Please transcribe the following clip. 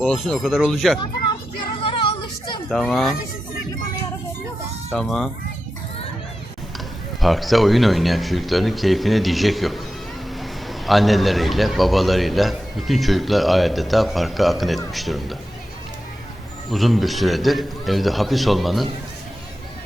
Olsun, o kadar olacak. Zaten artık yaralara alıştım. Tamam. Kardeşim sürekli bana yara veriyor da. Tamam. Parkta oyun oynayan çocukların keyfine diyecek yok. Anneleriyle, babalarıyla bütün çocuklar adeta parka akın etmiş durumda. Uzun bir süredir evde hapis olmanın.